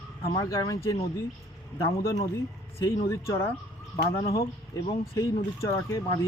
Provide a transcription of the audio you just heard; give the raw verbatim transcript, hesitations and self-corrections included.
আমার গ্রামের যে নদী, দামোদর নদী, সেই নদীর চড়া বাঁধানো হোক এবং সেই নদীর চড়াকে বাঁধিয়ে।